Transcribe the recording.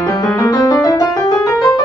(no speech)